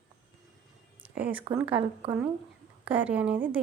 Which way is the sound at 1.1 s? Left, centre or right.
Centre.